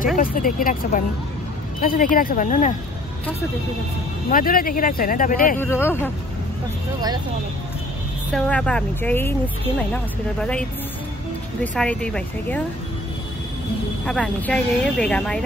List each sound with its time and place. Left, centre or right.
0.2 s speech: left
4.3 s speech: left
5.6 s speech: centre
8.3 s speech: centre
11.6 s speech: centre
14.0 s speech: centre